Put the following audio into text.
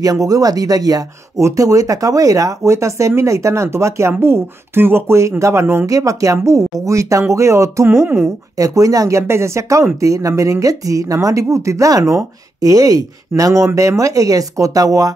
Ngugi wathithagia utigwita Kawira wita semina itana antu ba Kiambu tuigwa kwi ngavana ungi ba Kiambu ugwita ngugi ya utumumu ekwinyangia mbeca cia kaunti na miringiti na mandibuti 5 ii na ng'ombe imwe igeskotagwa.